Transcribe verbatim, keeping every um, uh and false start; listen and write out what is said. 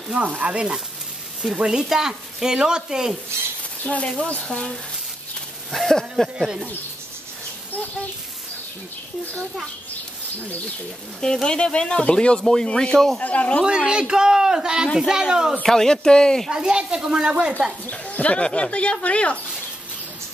No, avena. Ciruelita, elote. No le gusta. No le gusta de avena. No le gusta ya. Te doy de avena. The bolillos muy rico. Muy ricos, garantizados. Caliente. Caliente como en la huerta. Yo lo siento ya frío.